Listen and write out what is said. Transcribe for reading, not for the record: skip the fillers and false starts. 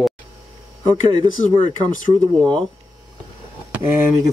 Okay, this is where it comes through the wall, and you can